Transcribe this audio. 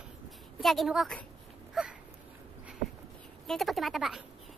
Jog and walk. Ganito pag tumataba.